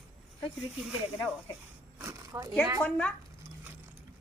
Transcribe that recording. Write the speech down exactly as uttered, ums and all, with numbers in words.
ก็จะไปกินกันเลยก็ได้โอเค เสียงคนมะ